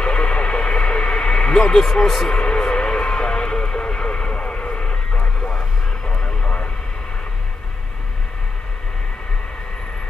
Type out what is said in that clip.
Nord de France.